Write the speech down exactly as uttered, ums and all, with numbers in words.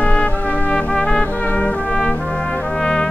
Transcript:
(no speech)